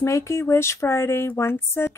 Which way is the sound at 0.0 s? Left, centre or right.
Left.